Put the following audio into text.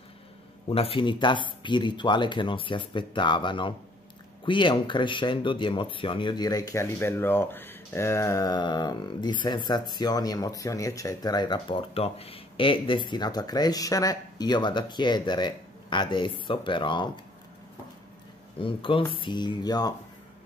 Un'affinità spirituale che non si aspettavano. Qui è un crescendo di emozioni, io direi che a livello di sensazioni, emozioni, eccetera, il rapporto è destinato a crescere. Io vado a chiedere adesso però un consiglio.